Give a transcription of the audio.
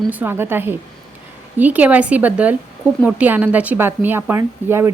स्वागत आहे. eKYCबद्दल खूप मोठी आनंदाची बातमी आपण या.